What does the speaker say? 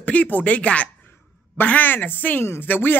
People they got behind the scenes that we